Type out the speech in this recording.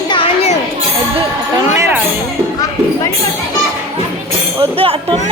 వద్దు, అట్టున్నాయి రాదు. వద్దు, అట్టున్నాయి.